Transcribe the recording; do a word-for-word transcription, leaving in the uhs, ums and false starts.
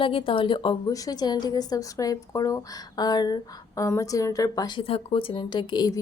লাগে তাহলে অবশ্যই চ্যানেলটিকে সাবস্ক্রাইব করো আর আমার চ্যানেলটার পাশে থাকো। চ্যানেলটাকে এই।